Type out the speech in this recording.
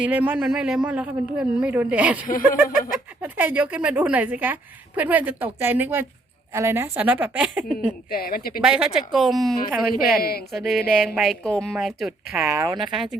สีเลมอนมันไม่เลมอนแล้วค่ะเพื่อนๆมันไม่โดนแดด แท้ยกขึ้นมาดูหน่อยสิคะเพื่อนๆจะตกใจนึกว่าอะไรนะสาวน้อยปะแป้ง แต่มันจะเป็น ใบเขาจะกลมค่ะเพื่อนๆสะดือแดงใบกลมมาจุดขาวนะคะ